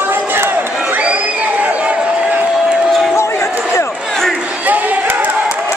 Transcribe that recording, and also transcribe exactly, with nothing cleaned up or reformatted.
Oh, he got two count.